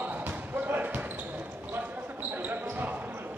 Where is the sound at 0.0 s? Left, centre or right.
Right.